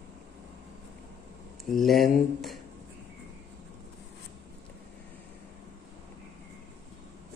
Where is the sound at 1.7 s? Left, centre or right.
Centre.